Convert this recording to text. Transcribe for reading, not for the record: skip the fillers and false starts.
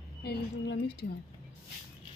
এই লিচুগুলো মিষ্টি হয়।